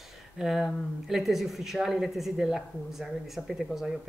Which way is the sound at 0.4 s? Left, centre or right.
Centre.